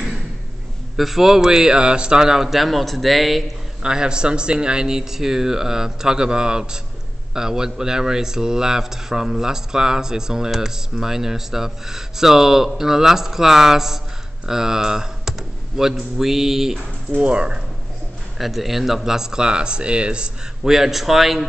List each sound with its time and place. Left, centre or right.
0.9 s speech: centre
3.8 s speech: centre
17.2 s speech: right
18.4 s speech: centre; by 20.2 s right
20.6 s speech: centre